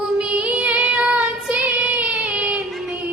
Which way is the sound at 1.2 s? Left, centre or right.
Right.